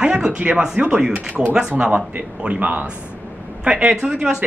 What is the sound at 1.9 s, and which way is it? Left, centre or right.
Speech, right.